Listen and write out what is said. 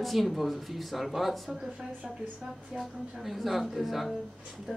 Puțin vor fi salvați. Totuși ai satisfacția atunci când Exact.